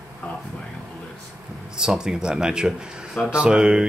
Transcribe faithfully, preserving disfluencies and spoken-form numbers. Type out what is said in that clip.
Halfway or less. Something of that nature. So, So.